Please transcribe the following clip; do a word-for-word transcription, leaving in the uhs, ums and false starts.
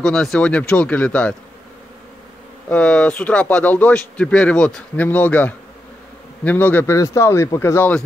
У нас сегодня пчелки летают. Э, с утра падал дождь, теперь вот немного, немного перестал, и показалось.